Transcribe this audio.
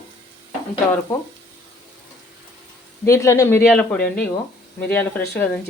ఇంతవరకు. దీంట్లోనే మిరియాల పొడి అండి. ఇగో మిరియాలు ఫ్రెష్గా దంచి.